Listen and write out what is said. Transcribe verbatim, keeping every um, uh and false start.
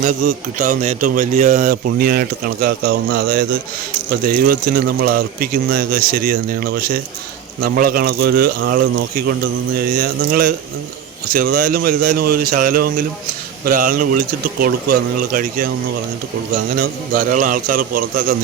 നിങ്ങൾക്ക് കിട്ടാവുന്ന ഏറ്റവും വലിയ പുണ്യമായിട്ട് കണക്കാക്കാവുന്ന, അതായത് ഇപ്പോൾ ദൈവത്തിന് നമ്മൾ അർപ്പിക്കുന്നതൊക്കെ ശരി തന്നെയാണ്. പക്ഷേ നമ്മളെ കണക്കൊരു ആൾ നോക്കിക്കൊണ്ട് നിന്ന് കഴിഞ്ഞാൽ നിങ്ങളെ ചെറുതായാലും വലുതായാലും ഒരു ശകലമെങ്കിലും ഒരാളിനെ വിളിച്ചിട്ട് കൊടുക്കുക, നിങ്ങൾ കഴിക്കാമെന്ന് പറഞ്ഞിട്ട് കൊടുക്കുക. അങ്ങനെ ധാരാളം ആൾക്കാർ പുറത്തൊക്കെ.